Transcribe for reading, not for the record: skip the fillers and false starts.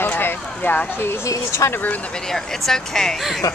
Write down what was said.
Okay. Yeah, he's trying to ruin the video. It's okay.